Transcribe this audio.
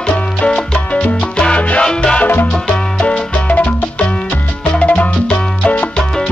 Gaviota.